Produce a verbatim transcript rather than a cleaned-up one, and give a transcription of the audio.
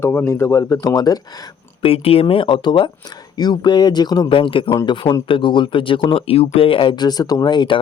তোমরা নিতে পারবে তোমাদের পেটিএমে অথবা ইউপিআই এর যে কোনো ব্যাঙ্ক অ্যাকাউন্টে, PhonePe, Google pay, যে কোনো ইউপিআই অ্যাড্রেসে তোমরা এই টাকা।